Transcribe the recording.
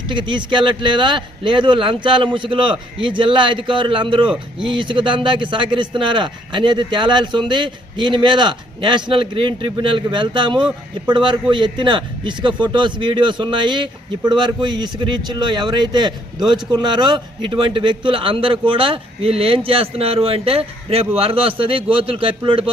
దృష్టికి తీసుకెళ్లట్లేదా, లేదు లంచాల ముసుగులో ఈ జిల్లా అధికారులు అందరూ ఈ ఇసుక దందాకి సహకరిస్తున్నారా అనేది తేలాల్సి ఉంది. దీని మీద నేషనల్ గ్రీన్ ట్రిబ్యునల్కి వెళ్తాము. ఇప్పటి వరకు ఎత్తిన ఇసుక ఫొటోస్, వీడియోస్ ఉన్నాయి. ఇప్పటి వరకు ఈ ఇసుక రీచ్ల్లో ఎవరైతే దోచుకున్నారో ఇటువంటి వ్యక్తులు అందరూ కూడా వీళ్ళు ఏం చేస్తున్నారు అంటే రేపు వరద వస్తుంది, గోతులు కప్పులు.